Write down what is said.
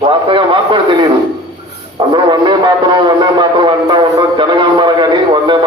వాస్తవంగా మాకు కూడా తెలియదు. అందరూ వందే మాతరం వందే మాతరం అంటా ఉంటాం, జనగణమన కానీ వందే.